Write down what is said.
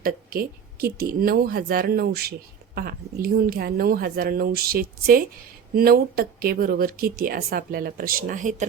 टक्के किती? 9900. पहा, लिहून घ्या, 9900चे 9% बरोबर किती असा आपल्याला प्रश्न आहे. तर.